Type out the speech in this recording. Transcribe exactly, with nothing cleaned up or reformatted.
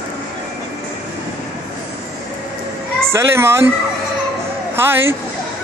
Suleiman. Hi.